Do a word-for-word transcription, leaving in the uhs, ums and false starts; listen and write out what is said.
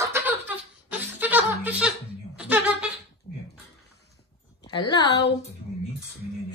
Nie jestem nią. Wiem. Hello. Tu nic mnie nie.